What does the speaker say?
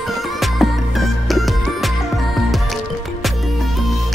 (no speech)